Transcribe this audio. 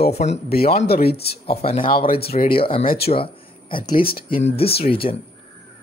Often beyond the reach of an average radio amateur, at least in this region.